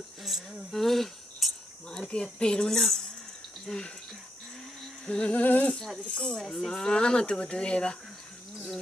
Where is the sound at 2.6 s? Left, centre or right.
Centre.